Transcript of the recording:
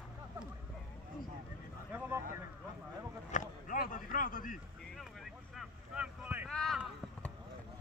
Evo lopta, evo ga. Bravo, Dadi, bravo, Dadi! Evo ga, neki sam, sam kole.